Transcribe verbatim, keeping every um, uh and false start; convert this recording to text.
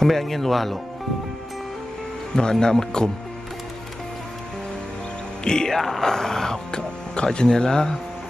Ambil angin luar lo. No nak mekum. Iya, buka, buka jendela.